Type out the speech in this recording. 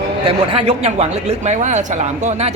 แต่หมด 5 ยกยังหวังลึกๆไหมว่าฉลามก็น่าจะ